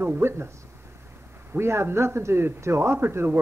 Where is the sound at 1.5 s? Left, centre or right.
Right.